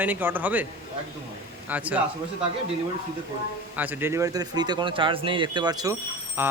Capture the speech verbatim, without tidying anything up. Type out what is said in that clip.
অনলাইনে কি অর্ডার হবে? একদম হবে। আচ্ছা। যদি আশেপাশে থাকে, ডেলিভারি ফ্রিতে করে দেবো। আচ্ছা, ডেলিভারিতে ফ্রিতে কোনো চার্জ নেই, দেখতে পাচ্ছ।